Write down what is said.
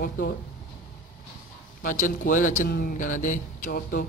Opto. Và chân cuối là chân GND cho opto.